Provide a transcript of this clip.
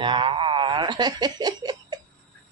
(no speech)